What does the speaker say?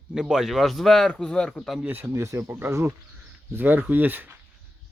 Не бачив. Аж зверху, зверху там є, якщо я покажу. Зверху є.